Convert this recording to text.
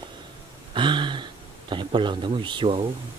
Tsam niag pog laus ntawd muab xyuas.